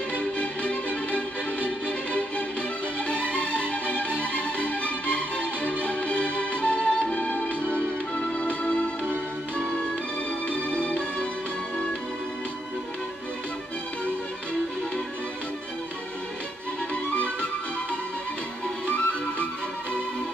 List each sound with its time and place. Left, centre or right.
0.2 s music: left
7.2 s music: left
10.5 s music: left
17.1 s music: left
18.9 s music: left